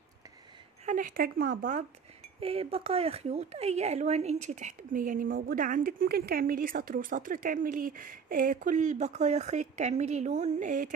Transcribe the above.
هنحتاج مع بعض بقايا خيوط، اي ألوان انتي يعني موجودة عندك. ممكن تعملي سطر وسطر، تعملي كل بقايا خيط تعملي لون.